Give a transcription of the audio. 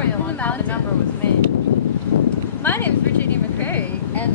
On how the number was made. My name is Virginia McCrary, and